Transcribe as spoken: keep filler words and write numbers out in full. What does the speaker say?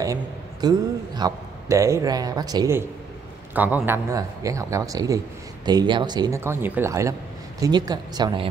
Em cứ học để ra bác sĩ đi, còn có một năm nữa à, ráng học ra bác sĩ đi. Thì ra bác sĩ nó có nhiều cái lợi lắm. Thứ nhất á, sau này.